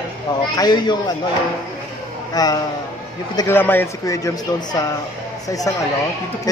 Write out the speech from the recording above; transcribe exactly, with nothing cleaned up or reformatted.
Oo, kayo yung ano, yung ah, yung pinaglalamayan si Kuya James doon sa sa isang ano, Dito po.